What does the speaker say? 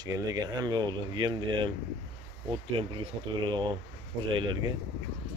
Lekin hamma yoqda yemni ham, o'tni ham pulga sotib beradigan xo'jaliklarga.